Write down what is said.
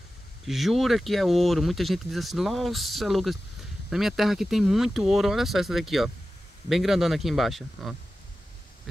Jura que é ouro. Muita gente diz assim: nossa, Lucas, na minha terra aqui tem muito ouro. Olha só essa daqui, ó. Bem grandona aqui embaixo, ó.